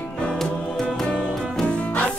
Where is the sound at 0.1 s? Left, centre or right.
Centre.